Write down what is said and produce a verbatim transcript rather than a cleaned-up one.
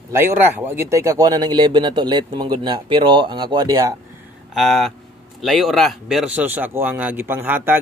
Layo ra, wa gid tay kakuha na ng eleven na to, late naman gud na. Pero ang ako diha, uh, layo ra versus ako ang uh, gipanghatag.